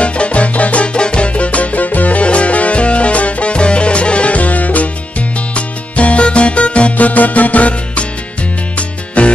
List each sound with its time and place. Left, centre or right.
0.0 s music: left
0.8 s music: left
2.1 s music: left
3.5 s music: left
5.5 s music: left
7.0 s music: left